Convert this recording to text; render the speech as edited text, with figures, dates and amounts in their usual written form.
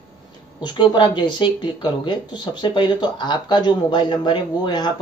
उसके ऊपर आप जैसे ही क्लिक करोगे तो सबसे पहले तो आपका जो मोबाइल नंबर है वो यहाँ